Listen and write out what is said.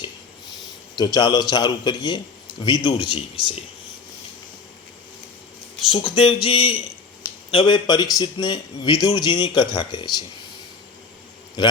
તો ચાલો ચાલુ કરીએ વિદુરજી વિશે. સુખદેવજી હવે પરીક્ષિતને વિદુરજીની કથા કહે છે.